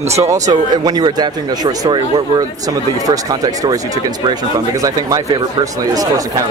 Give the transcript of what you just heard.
So also, when you were adapting the short story, what were some of the First Contact stories you took inspiration from? Because I think my favorite personally is Close Encounters.